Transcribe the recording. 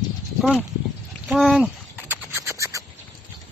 Come on. Come on.